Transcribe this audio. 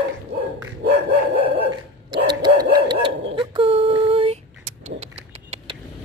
Kukuy.